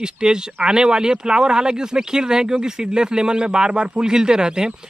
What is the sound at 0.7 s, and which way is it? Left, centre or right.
Speech, right.